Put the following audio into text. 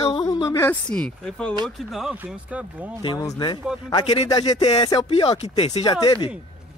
Um nome assim. Ele falou que não, tem uns que é bom. Tem uns, né? Aquele da GTS é o pior que tem. Você já teve? Assim,